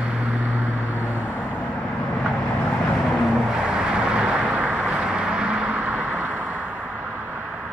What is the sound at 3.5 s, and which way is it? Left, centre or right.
Vehicle, centre.